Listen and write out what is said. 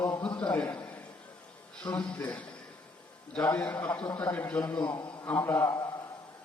অভ্যুত্থানের শহীদদের, যাদের আত্মত্যাগের জন্য আমরা।